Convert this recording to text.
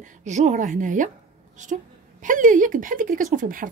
الجوهرة هنايا، شفتوا بحال ياك بحال ديك اللي كتكون في البحر.